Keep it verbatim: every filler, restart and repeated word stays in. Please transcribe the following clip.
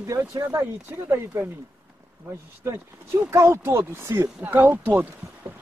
Ideal é tirar daí, tira daí pra mim. Mais distante. Tira o carro todo, Ciro, o carro todo.